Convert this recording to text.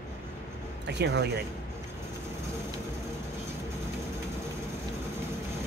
I can't hardly get it.